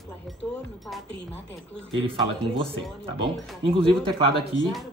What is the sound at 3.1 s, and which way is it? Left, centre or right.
Speech, centre.